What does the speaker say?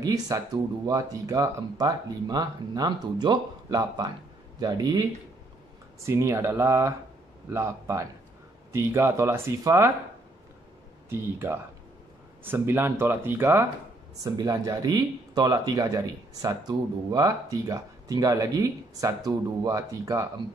Lagi 1, 2, 3, 4, 5, 6, 7, 8. Jadi sini adalah 8. 3 tolak sifar, 3. 9 tolak 3, 9 jari, tolak 3 jari. 1, 2, 3. Tinggal lagi 1, 2, 3,